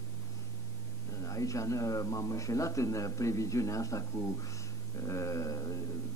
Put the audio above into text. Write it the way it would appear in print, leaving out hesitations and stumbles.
Aici m-am înșelat în previziunea asta cu